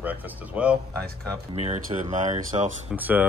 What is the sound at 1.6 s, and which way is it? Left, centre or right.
Speech, right.